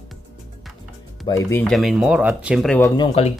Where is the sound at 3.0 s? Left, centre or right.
Centre.